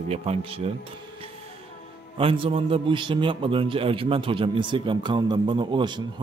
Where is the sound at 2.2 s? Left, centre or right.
Right.